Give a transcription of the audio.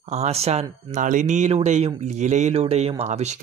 ആശാൻ നളിനിയിലൂടെയും ലീലയിലൂടെയും.